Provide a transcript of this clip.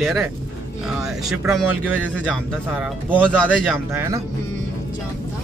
Clear है। Shipra mall की वजह से जाम था सारा, बहुत ज़्यादा ही जाम था, है ना? जाम था।